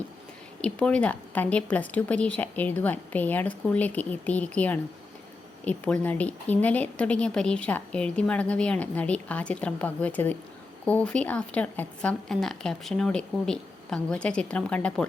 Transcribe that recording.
ഇപ്പോഴിതാ തന്റെ +2 പരീക്ഷ എഴുതുവാൻ പേയാട് സ്കൂളിലേക്ക് എത്തിയിരിക്കുകയാണ് ഇപ്പോൾ നടി. ഇന്നലെ തുടങ്ങിയ പരീക്ഷ എഴുതി മടങ്ങവെയാണ് നടി ആ ചിത്രം പങ്കുവച്ചത്. Coffee after exam എന്ന ക്യാപ്ഷനോട് കൂടി പങ്കുവച്ച ചിത്രം കണ്ടപ്പോൾ.